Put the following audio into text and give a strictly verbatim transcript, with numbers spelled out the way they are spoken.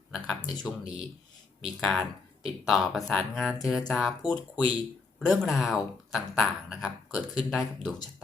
นะครับในช่วงนี้มีการติดต่อประสานงานเจรจาพูดคุยเรื่องราวต่างๆนะครับเกิดขึ้นได้กับดวงชะตา